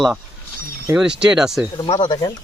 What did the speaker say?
একেবারে স্ট্রেট আছে। এটা মাথা দেখেন।